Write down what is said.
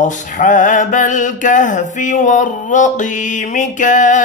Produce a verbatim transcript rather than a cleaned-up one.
أصحاب الكهف والرقيم.